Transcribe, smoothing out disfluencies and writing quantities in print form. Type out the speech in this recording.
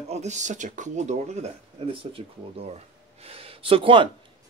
Oh, this is such a cool door. Look at that. That is such a cool door. So, Quan,